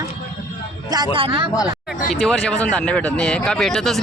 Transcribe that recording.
किती वर्षापासून धान्य भेटत नाही का भेटतच?